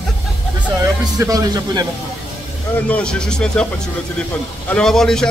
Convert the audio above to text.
C'est ça, et en plus, il sait parler japonais maintenant. Non, je suis interprète sur le téléphone. Alors, on va voir les.